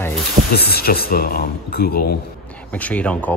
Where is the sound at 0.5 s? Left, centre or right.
Left.